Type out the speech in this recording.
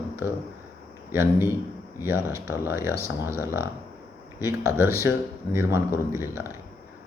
यांनी या राष्ट्राला, या समाजाला एक आदर्श निर्माण करून दिलेला आहे.